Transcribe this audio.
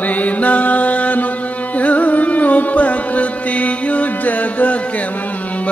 ನಾನು ಎನ್ನುಪಕೃತಿಯು ಜಗಕ್ಕೆಂಬ.